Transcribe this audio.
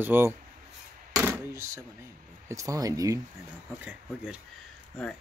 As well. Well, you just said my name, bro. It's fine, dude. I know. Okay, we're good. Alright.